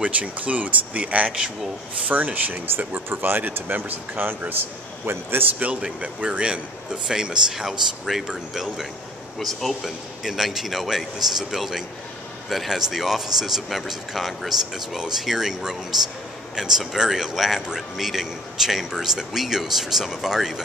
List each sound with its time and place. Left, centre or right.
0.0 s a man's voice: right
5.6 s a man's voice: right; by 8.3 s centre
9.4 s a man's voice: centre